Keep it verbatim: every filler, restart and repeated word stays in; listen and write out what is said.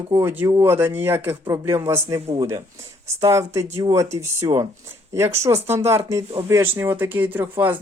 Такого діода ніяких проблем у вас не буде. Ставте діод, і все. Якщо стандартний обичний отакий трьохфазний.